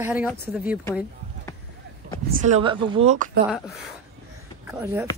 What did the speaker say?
Heading up to the viewpoint. It's a little bit of a walk, but gotta do it for